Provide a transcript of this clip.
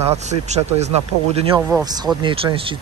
Na Cyprze, to jest na południowo-wschodniej części.